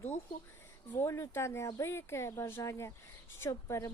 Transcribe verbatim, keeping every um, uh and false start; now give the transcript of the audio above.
Духу, волю та неабияке бажання, щоб перемогти.